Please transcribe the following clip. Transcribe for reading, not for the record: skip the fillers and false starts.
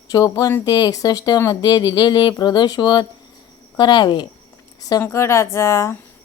54 ते 61 मध्ये दिलेले प्रदोष व्रत करावे. संकटाचा.